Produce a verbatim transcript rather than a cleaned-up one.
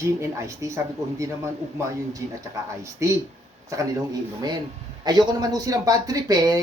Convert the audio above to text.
Gin and iced tea. Sabi ko, hindi naman ugma yung gin at saka iced tea sa kanilang iinumin. Ayoko naman ho silang bad trip eh.